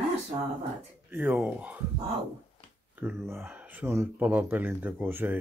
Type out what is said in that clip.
Saavat. Joo. Vau. Kyllä, se on nyt palapelin teko.